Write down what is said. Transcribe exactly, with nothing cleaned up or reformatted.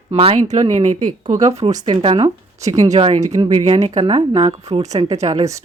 మా ఇంట్లో నేనైతే ఎక్కువగా ఫ్రూట్స్ తింటాను. Chicken joint, chicken biryani కన్నా నాకు ఫ్రూట్స్ అంటే చాలా ఇష్టం.